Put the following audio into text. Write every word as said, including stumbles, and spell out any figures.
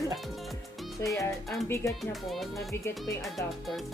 So, yan. Ang bigat niya po. Mas mabigat po yung adapter.